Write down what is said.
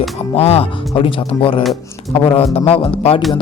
அம்மா அப்படின்னு சத்தம் போடுறாரு. அப்புறம் அந்த அம்மா வந்து பாட்டி வந்து.